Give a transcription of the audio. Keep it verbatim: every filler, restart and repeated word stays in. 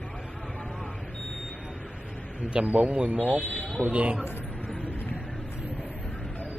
một trăm bốn mươi mốt Cô Giang.